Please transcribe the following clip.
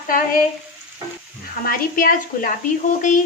है। हमारी प्याज गुलाबी हो गई।